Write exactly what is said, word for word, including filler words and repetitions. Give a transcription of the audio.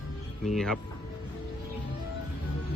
นี่ครับ